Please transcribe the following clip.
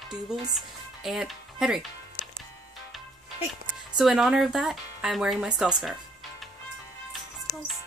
Doobles and Henry. Hey! So in honor of that, I'm wearing my skull scarf. Skulls.